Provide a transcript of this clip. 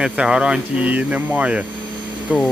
Це гарантії немає. То